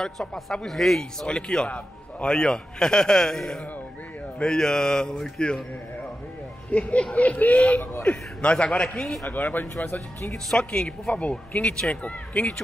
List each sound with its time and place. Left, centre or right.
0.0 s speech: centre
1.2 s speech: centre
1.7 s a man's voice: left
2.3 s speech: centre
6.7 s speech: left
9.3 s speech: left
10.3 s speech: centre